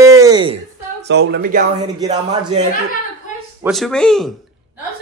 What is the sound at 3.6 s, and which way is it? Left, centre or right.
Speech, centre.